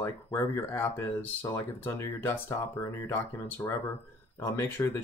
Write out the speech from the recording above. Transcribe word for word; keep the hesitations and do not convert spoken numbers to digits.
Like wherever your app is, so like if it's under your desktop or under your documents or wherever, uh, make sure that